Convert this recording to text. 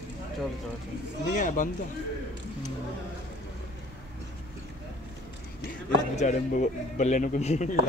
चलो, चलो, चलो। नहीं है, बंद है। इस बेचारे बल्ले नूं कोई।